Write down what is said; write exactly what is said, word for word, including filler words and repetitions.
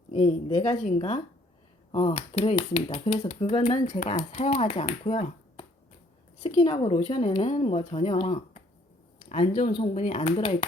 예, 네 가지인가? 어, 들어 있습니다. 그래서 그거는 제가 사용하지 않고요. 스킨하고 로션에는 뭐 전혀 안 좋은 성분이 안 들어있고.